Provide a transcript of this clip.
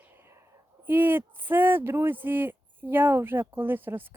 І це, друзі, я вже колись розказувала.